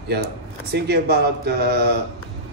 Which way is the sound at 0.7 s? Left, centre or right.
Right.